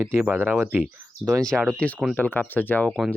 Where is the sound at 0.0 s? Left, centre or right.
Right.